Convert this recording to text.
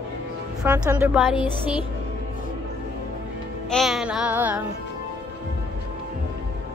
Front underbody, you see? And.